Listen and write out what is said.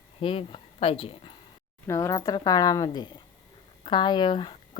हे पाहिजे. नवरात्र काळामध्ये काय?